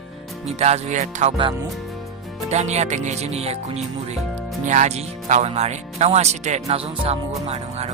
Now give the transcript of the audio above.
မိသားစုရဲ့ထောက်ပံ့မှုအတန်းထဲကသူငယ်ချင်းတွေရဲ့ကူညီမှုတွေအများကြီးပါဝင်ပါတယ်။ကျောင်းကစစ်တဲ့နောက်ဆုံးစာမေးပွဲမှာတုန်းကတော့။